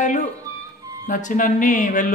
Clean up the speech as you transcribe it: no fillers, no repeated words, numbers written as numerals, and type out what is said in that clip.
నచ్చినన్ని.